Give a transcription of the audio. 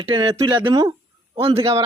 ট্রেনে তুলে দিমু, ওন থেকে আবার।